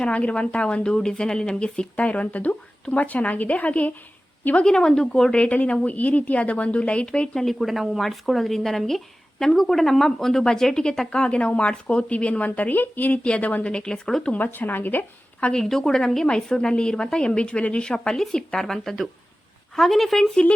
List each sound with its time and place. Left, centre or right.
0.0 s a woman's voice: left
2.0 s speech: left
4.6 s speech: centre
5.3 s a woman's voice: left
7.6 s speech: centre
11.1 s a woman's voice: left
13.2 s a woman's voice: left
13.9 s speech: centre
14.3 s a woman's voice: left
15.5 s a woman's voice: centre; by 17.9 s left
17.9 s speech: centre